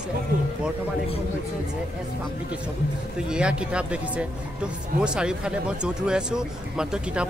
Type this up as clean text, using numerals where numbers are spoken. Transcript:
বৰ্তমান এইখন হৈছে JS publication. তো এয়া কিতাপ দেখিছে। তো মোৰ চাৰিওফালে মই য'ত ৰৈ আছোঁ মাত্ৰ কিতাপ।